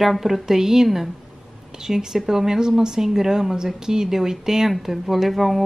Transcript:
A proteína, que tinha que ser pelo menos umas 100 gramas aqui, deu 80. Vou levar um